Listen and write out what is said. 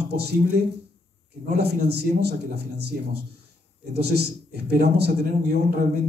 Posible que no la financiemos a que la financiemos. Entonces esperamos a tener un guión realmente.